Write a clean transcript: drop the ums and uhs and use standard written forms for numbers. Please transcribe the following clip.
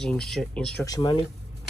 The instruction manual.